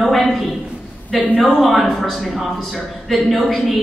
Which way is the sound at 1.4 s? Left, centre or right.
Centre.